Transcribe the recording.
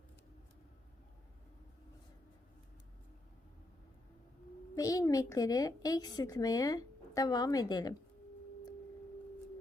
Ve ilmekleri eksiltmeye devam edelim.